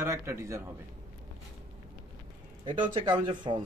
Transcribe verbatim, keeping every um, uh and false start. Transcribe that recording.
একটা ডিজাইন হবে। এটা হচ্ছে কামিজের ফ্রন্ট।